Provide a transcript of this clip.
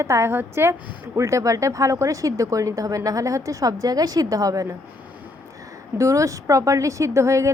তাই হচ্ছে উল্টে পাল্টে ভালো করে সিদ্ধ করে নিতে হবে, নাহলে হচ্ছে সব জায়গায় সিদ্ধ হবে না। দুরুস প্রপারলি সিদ্ধ হয়ে গেলে।